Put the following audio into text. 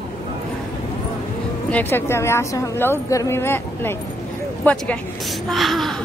देख सकते हैं अब यहाँ से हम लोग गर्मी में नहीं बच गए।